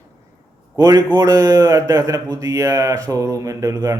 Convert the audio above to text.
കോഴിക്കോട് അദ്ദേഹത്തിന്റെ പുതിയ ഷോറൂമിന്റെ ഉദ്ഘാടനം.